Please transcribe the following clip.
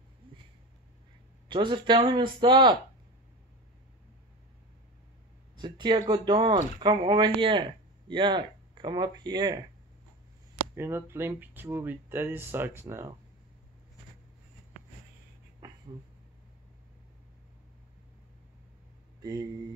Joseph, tell him to stop. Santiago, don't. Come over here. Yeah, come up here. You're not playing peekaboo with Daddy socks now.